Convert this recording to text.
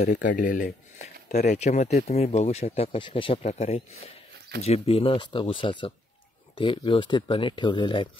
काढलेले आहे. तर याच्यामध्ये तुम्ही बघू शकता कशा कशा प्रकारे जे बेणं असतं ऊसाचं ते व्यवस्थितपणे ठेवलेलं आहे.